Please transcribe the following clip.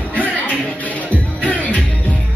Hey! Hey!